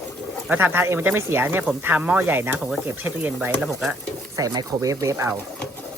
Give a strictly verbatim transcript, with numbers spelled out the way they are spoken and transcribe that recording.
เราทำทานเองมันจะไม่เสียเนี่ยผมทำหม้อใหญ่นะ ผมก็เก็บแช่ตู้เย็นไว้แล้วผมก็ใส่ไมโครเวฟเวฟเอา